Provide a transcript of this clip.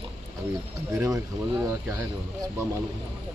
अभी अंधेरे में समझ में नहीं आ रहा क्या है, सुबह मालूम है।